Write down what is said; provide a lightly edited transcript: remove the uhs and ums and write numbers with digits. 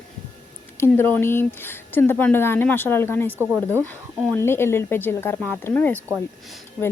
ఇందులోని చింతపండు కానీ మసాలాలు కానీ వేసుకోకూడదు. ఓన్లీ ఎల్లుల్లిపాయ జీలకర్ర మాత్రమే వేసుకోవాలి.